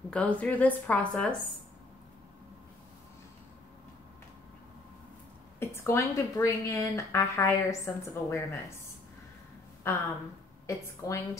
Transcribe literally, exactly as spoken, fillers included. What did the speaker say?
Go through this process. It's going to bring in a higher sense of awareness. Um, it's going